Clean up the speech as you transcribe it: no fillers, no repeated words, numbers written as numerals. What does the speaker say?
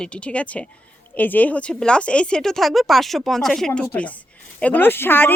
ঠিক আছে। এই যে হচ্ছে ব্লাউজ, এই সেটও থাকবে 550-এর 2 পিস। এগুলো শাড়ি।